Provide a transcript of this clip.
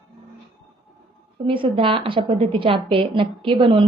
तुम्ही सुद्धा अशा पद्धतीचे आप्पे नक्की बनवून.